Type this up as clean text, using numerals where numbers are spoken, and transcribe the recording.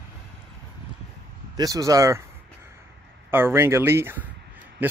This was our Ring Elite. This